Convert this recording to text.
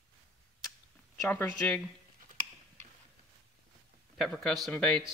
Chomperz jig, Pepper Custom Baits